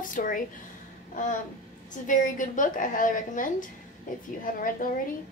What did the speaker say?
Story. It's a very good book. I highly recommend if you haven't read it already.